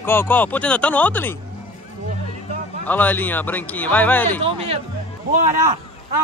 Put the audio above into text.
Qual? Pô, tu ainda tá no alto, Elinho? Olha lá, Elinho, a branquinha. Vai, vai, Elinho. Dá medo. Bora!